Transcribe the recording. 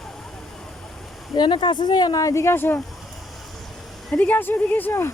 এনে কাছে যাইও না, এদিকে আসো, এদিকে আসো, এদিকে আসো।